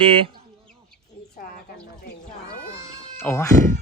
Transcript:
ดี อิจฉากันนะ แบ่งกันเอา โอ้ย